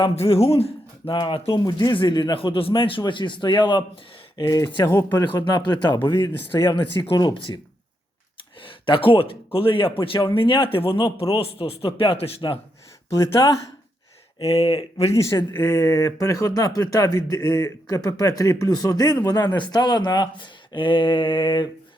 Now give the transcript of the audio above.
Там двигун на тому дизелі, на ходозменшувачі стояла ця переходна плита, бо він стояв на цій коробці. Так от, коли я почав міняти, воно просто 105-очна плита, верніше, переходна плита від КПП 3 плюс 1, вона не стала на.